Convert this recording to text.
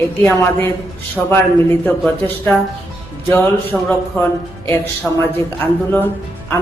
এটি আমাদের সবার মিলিত প্রচেষ্টা। জল সংরক্ষণ এক সামাজিক আন্দোলন।